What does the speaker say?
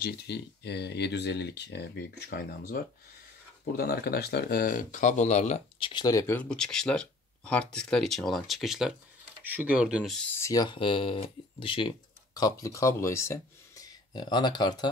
GT 750'lik bir güç kaynağımız var. Buradan arkadaşlar kablolarla çıkışlar yapıyoruz. Bu çıkışlar hard diskler için olan çıkışlar. Şu gördüğünüz siyah dışı kaplı kablo ise anakarta.